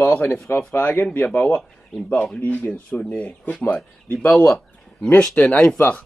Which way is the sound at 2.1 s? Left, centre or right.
Left.